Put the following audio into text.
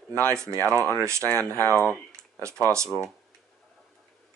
knife me. I don't understand how that's possible.